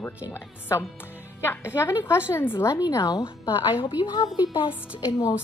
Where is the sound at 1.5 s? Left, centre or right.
Left.